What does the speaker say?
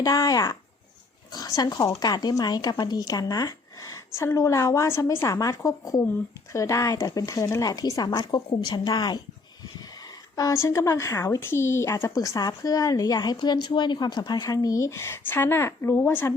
ได้อะ ฉันขอโอกาสได้ไหมกลับมาดีกันนะ ฉันรู้แล้วว่าฉันไม่สามารถควบคุมเธอได้ แต่เป็นเธอนั่นแหละที่สามารถควบคุมฉันได้ ฉันกำลังหาวิธีอาจจะปรึกษาเพื่อนหรืออยากให้เพื่อนช่วยในความสัมพันธ์ครั้งนี้ ฉันอะรู้ว่าฉัน